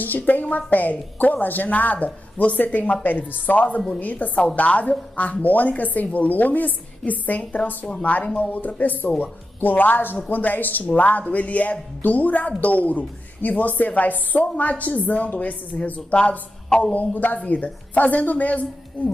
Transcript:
Gente tem uma pele colagenada, você tem uma pele viçosa, bonita, saudável, harmônica, sem volumes e sem transformar em uma outra pessoa. Colágeno, quando é estimulado, ele é duradouro e você vai somatizando esses resultados ao longo da vida, fazendo mesmo um